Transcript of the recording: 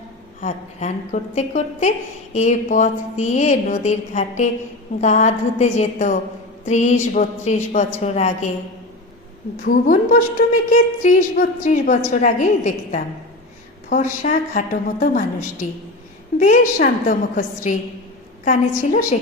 আঘ্রাণ করতে করতে এ পথ দিয়ে নদীর ঘাটে গা ধুতে যেত 30-32 বছর আগে। ভুবন বোষ্টমীকে 30-32 বছর আগেই দেখতাম। ফর্সা খাটো মতো মানুষটি, বেশ শান্ত মুখশ্রী, কানে ছিল সে।